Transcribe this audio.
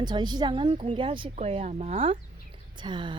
전시장은 공개하실 거예요, 아마. 자.